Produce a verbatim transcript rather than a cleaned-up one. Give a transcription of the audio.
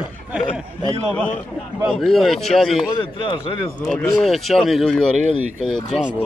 Bilo A bio je Čani, Ovdje treba željezo. a bio je Čani ljudi u areni kad je Django.